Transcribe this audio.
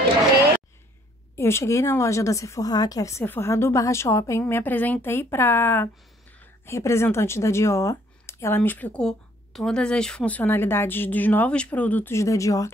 Eu cheguei na loja da Sephora, que é a Sephora do Barra Shopping, me apresentei para representante da Dior. Ela me explicou todas as funcionalidades dos novos produtos da Dior.